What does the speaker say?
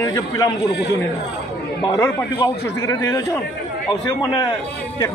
ଯେ ପିଲାମାନଙ୍କୁ ରଖୁଛନ୍, ବାହାରର ପାର୍ଟିକୁ ଆଉଟସୋର୍ସିଂରେ ଦେଇଦେଉଛନ୍ ଆଉ ସେମାନେ।